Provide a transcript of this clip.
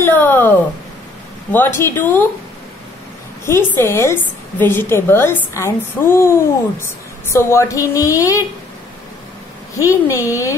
What he do? He sells vegetables and fruits. So what he need? He need.